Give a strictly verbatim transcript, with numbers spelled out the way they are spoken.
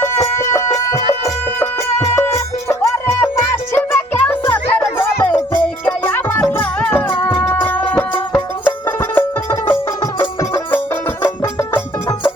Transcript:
ওরে বাসিবে কেউ চোখের জলে দেখে আমার।